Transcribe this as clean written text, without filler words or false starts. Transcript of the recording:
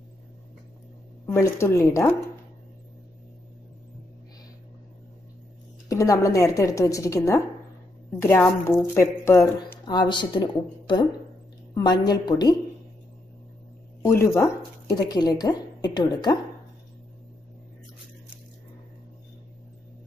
വെളുത്തുള്ളി ഇടാം. പിന്നെ നമ്മൾ നേരത്തെ എടുത്തു വെച്ചിരിക്കുന്ന ഗ്രാമ്പു, പെപ്പർ, ആവശ്യത്തിന് ഉപ്പ്, മഞ്ഞൾപ്പൊടി, ഉലുവ ഇതൊക്കെ ഇതിലേക്ക് ഇട്ട് കൊടുക്കാം.